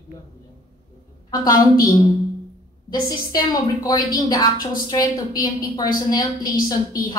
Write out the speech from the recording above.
Accounting. The system of recording the actual strength of PNP personnel placed on